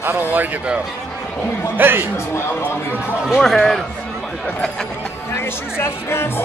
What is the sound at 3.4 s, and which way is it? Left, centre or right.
Speech, centre.